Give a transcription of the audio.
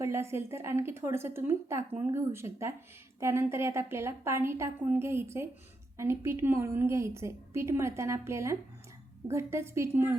पडलं असेल तर आणखी थोडंसं तुम्ही टाकून घेऊ शकता. त्यानंतर यात आपल्याला पाणी टाकून घ्यायचं आहे आणि पीठ मळून घ्यायचं आहे. पीठ मळताना आपल्याला घट्टच पीठ मळून.